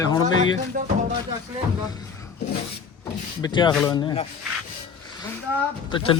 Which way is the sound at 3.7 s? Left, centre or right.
Centre.